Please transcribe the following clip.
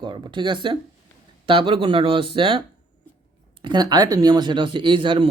করব, ঠিক আছে। তারপরে গুণাটা হচ্ছে এখানে আরেকটা নিয়ম আছে, সেটা হচ্ছে ইজহার।